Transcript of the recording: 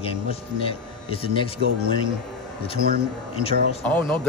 Game. What's the next? Is the next goal winning the tournament in Charleston? Oh, no.